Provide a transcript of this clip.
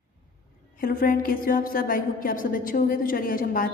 Hello friend, कैसे हो आप सब? I hope कि आप सब अच्छे होंगे। तो चलिए आज हम बात